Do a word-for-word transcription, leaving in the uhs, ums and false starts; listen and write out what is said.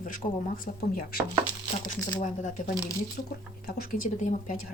Вершкового масла пом'якшеного. Також не забуваємо додати ванільний цукор і також в кінці додаємо п'ять грамів.